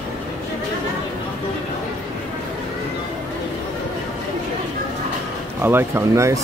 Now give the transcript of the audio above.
I like how nice